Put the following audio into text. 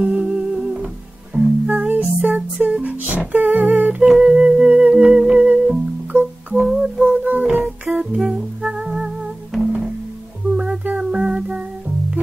挨拶してる。心の中ではまだまだ。